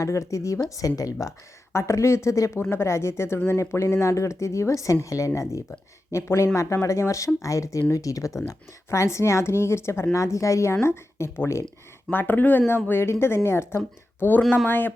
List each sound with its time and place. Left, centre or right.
0.0 s speech: left
1.7 s speech: left
2.6 s speech: left
12.1 s speech: left